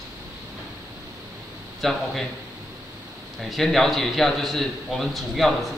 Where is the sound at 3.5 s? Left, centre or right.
Centre.